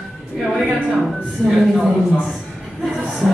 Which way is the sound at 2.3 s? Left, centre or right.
Centre.